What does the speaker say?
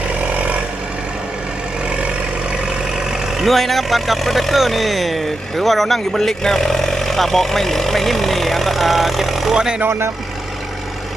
เหนื่อยนะครับการขับรถแทรกเตอร์นี่ถือว่าเรานั่งอยู่บนเหล็กนะครับถ้าเบาะไม่นิ่มนี่เจ็บตัวแน่นอนนะครับ